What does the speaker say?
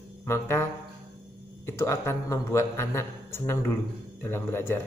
Maka itu akan membuat anak senang dulu dalam belajar.